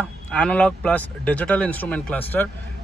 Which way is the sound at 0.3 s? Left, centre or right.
Centre.